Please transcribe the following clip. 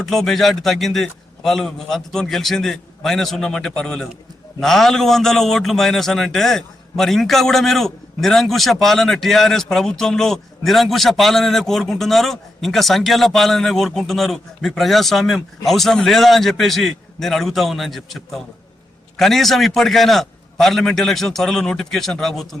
ఓట్లు మెజార్టీ తగ్గింది, వాళ్ళు అంతతో గెలిచింది, మైనస్ ఉన్నామంటే పర్వాలేదు. 400 ఓట్లు మైనస్ అని అంటే మరి ఇంకా కూడా మీరు నిరంకుశ పాలన, టీఆర్ఎస్ ప్రభుత్వంలో నిరంకుశ పాలననే కోరుకుంటున్నారు, ఇంకా సంఖ్యల పాలననే కోరుకుంటున్నారు. మీకు ప్రజాస్వామ్యం అవసరం లేదా అని చెప్పేసి నేను అడుగుతా ఉన్నా అని చెప్తా ఉన్నా. కనీసం ఇప్పటికైనా పార్లమెంట్ ఎలక్షన్ త్వరలో నోటిఫికేషన్ రాబోతుంది.